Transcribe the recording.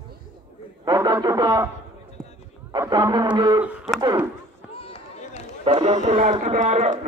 मौका चुका, अब सामने होंगे मुकुल। बढ़िया खेला की बार।